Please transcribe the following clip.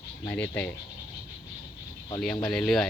ไม่ได้เตะ ก็เลี้ยงไปเรื่อยๆ